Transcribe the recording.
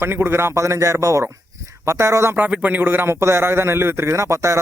பண்ணி கொடுக்குறான், 15,000 ரூபாய் வரும். 10,000 ரூபா தான் ப்ராஃபிட் பண்ணி கொடுக்குறான், 30,000 ரூபாய் தான் நெல் விற்றுருக்குதுன்னா 10,000.